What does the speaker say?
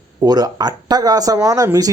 ஒரு அட்டகாசமான மியூசிக்.